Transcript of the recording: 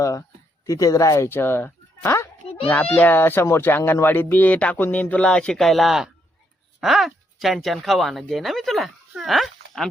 तिथेच राहायचं. हा, मी आपल्या समोरच्या अंगणवाडीत बी टाकून देईन तुला शिकायला. हा, छान छान खाऊ आणत जाईन ना मी तुला. हा.